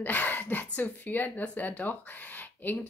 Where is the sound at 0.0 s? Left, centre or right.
Left.